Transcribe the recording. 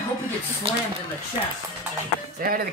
I hope he gets slammed in the chest. Say hi to the